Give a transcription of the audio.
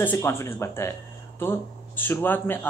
से कॉन्फिडेंस बढ़ता है। तो शुरुआत में।